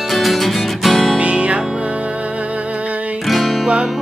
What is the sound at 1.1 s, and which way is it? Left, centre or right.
Music, right.